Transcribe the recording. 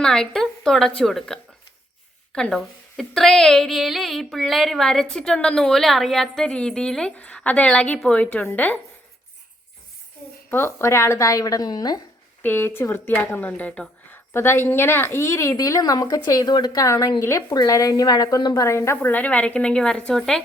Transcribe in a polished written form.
നന്നായിട്ട് തുടച്ചു കൊടുക്കുക. കണ്ടോ, ഇത്ര ഏരിയയിൽ ഈ പിള്ളേർ വരച്ചിട്ടുണ്ടെന്ന് പോലും അറിയാത്ത രീതിയിൽ അത് ഇളകി പോയിട്ടുണ്ട്. അപ്പോൾ ഒരാളിതാ ഇവിടെ നിന്ന് തേച്ച് വൃത്തിയാക്കുന്നുണ്ട് കേട്ടോ. അപ്പോൾ ഇതാ ഇങ്ങനെ ഈ രീതിയിൽ നമുക്ക് ചെയ്തു കൊടുക്കുകയാണെങ്കിൽ പിള്ളേരെ ഇനി വഴക്കൊന്നും പറയണ്ട. പിള്ളേർ വരയ്ക്കുന്നെങ്കിൽ വരച്ചോട്ടെ.